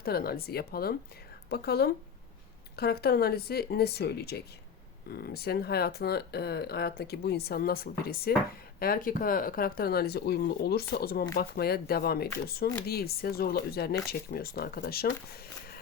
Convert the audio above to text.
Karakter analizi yapalım. Bakalım karakter analizi ne söyleyecek? Senin hayatındaki bu insan nasıl birisi? Eğer ki karakter analizi uyumlu olursa o zaman bakmaya devam ediyorsun. Değilse zorla üzerine çekmiyorsun arkadaşım.